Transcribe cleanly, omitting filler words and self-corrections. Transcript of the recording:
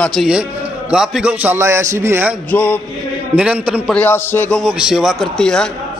चाहिए। काफ़ी गौशालाएं ऐसी भी हैं जो निरंतर प्रयास से गौओं की सेवा करती है।